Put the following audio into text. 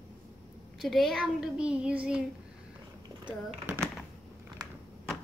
Today I'm going to be using the